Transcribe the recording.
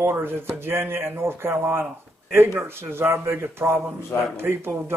Borders is Virginia and North Carolina. Ignorance is our biggest problem. Exactly. That people